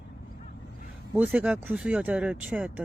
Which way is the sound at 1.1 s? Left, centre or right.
Centre.